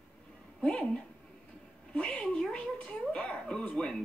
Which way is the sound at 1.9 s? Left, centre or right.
Centre.